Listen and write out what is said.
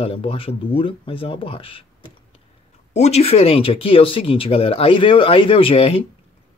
Olha, é uma borracha dura, mas é uma borracha. O diferente aqui é o seguinte, galera. Aí vem o Jerry.